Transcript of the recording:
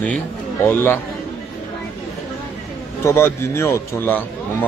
Ọ̀la tó bá di ní ọ̀túnla mo máa.